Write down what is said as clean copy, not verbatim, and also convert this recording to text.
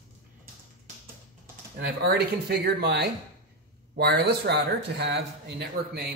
And I've already configured my wireless router to have a network name.